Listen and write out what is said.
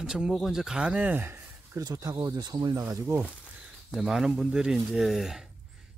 산청목은 이제 간에 그래 좋다고 이제 소문이 나가지고 이제 많은 분들이 이제